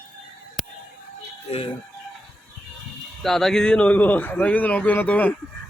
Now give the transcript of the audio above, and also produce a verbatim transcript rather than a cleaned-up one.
আধা কেজি নইব। আধা কেজি নগো না তো।